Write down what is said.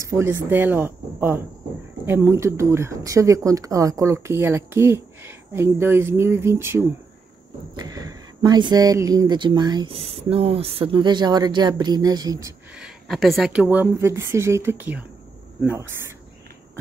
As folhas dela, ó, é muito dura. Deixa eu ver quanto, ó, eu coloquei ela aqui em 2021. Mas é linda demais. Nossa, não vejo a hora de abrir, né, gente? Apesar que eu amo ver desse jeito aqui, ó. Nossa.